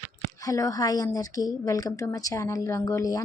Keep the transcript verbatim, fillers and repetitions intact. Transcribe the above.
Hello hi అందరికీ, welcome to my channel Rangoli.